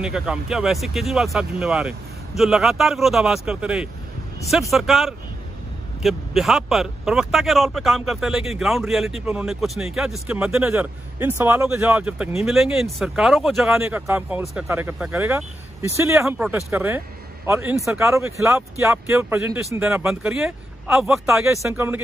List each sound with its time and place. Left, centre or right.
0.0 s speech: centre